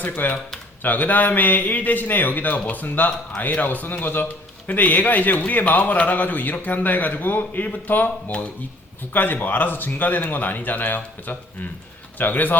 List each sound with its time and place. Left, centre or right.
0.0 s a man's voice: left
9.1 s a man's voice: left